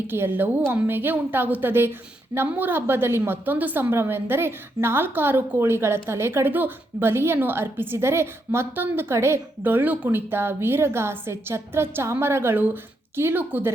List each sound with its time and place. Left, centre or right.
0.1 s a woman's voice: right